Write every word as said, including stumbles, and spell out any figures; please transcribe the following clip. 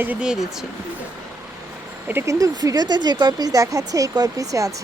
এই যে দিয়ে দিচ্ছি। এটা কিন্তু ভিডিওতে যে কয় পিস দেখাচ্ছে এই কয় পিসে আছে।